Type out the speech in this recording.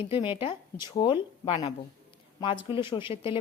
কিন্তু আমি এটা ঝোল বানাবো। মাছগুলো সর্ষের তেলে।